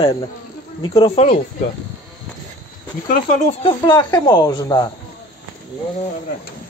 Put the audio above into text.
Mikrofalówka. Mikrofalówka w blachę można. No dobra.